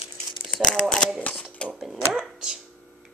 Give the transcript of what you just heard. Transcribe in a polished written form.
So I just open that.